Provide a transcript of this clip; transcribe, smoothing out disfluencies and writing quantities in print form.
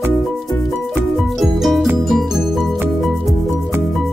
(no speech)